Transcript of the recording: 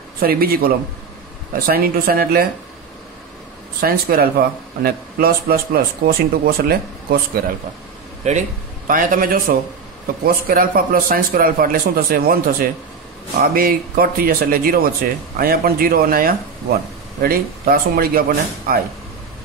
Sorry, બીજી column. Sign into sign એટલે sine square alpha અને plus plus plus cos into cos એટલે cos square alpha. Ready? તો અહીંયા તમે જોશો તો cos square alpha plus sine square alpha એટલે શું થશે? વન થશે. આ બે કટ થઈ જશે એટલે જીરો વધશે. અહીંયા પણ જીરો અને અહીંયા વન. રેડી? તો આ શું મળી ગયું આપણને? આઈ.